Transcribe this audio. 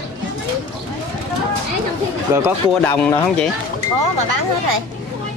Rồi có cua đồng nào không chị? Có mà bán hết rồi.